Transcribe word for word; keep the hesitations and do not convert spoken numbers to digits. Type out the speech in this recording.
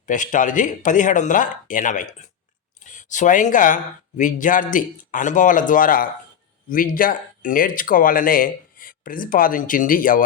పెస్టాలజీ పదిహేడు వందల ఎనభై. స్వయంగా విద్యార్థి అనుభవాల ద్వారా విద్య నేర్చుకోవాలనే ప్రతిపాదించింది ఎవరు?